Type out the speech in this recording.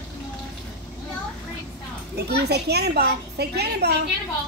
No. Can you say cannonball? Say cannonball. Say cannonball.